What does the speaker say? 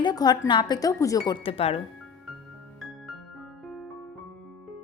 ঘট না পেতেও পুজো করতে পারো।